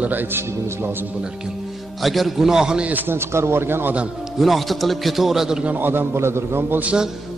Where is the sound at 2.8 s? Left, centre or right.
Right.